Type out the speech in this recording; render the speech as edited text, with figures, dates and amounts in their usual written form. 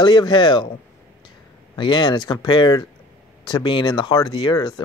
Valley of Hell. Again, it's compared to being in the heart of the earth.